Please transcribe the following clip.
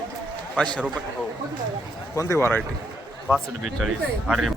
500 रुपये. कोणती व्हरायटी? 6242 अरे.